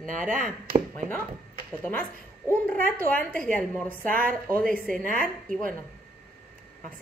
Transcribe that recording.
Nara, bueno, lo tomás un rato antes de almorzar o de cenar y bueno, así.